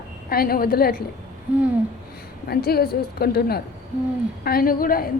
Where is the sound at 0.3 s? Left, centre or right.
Left.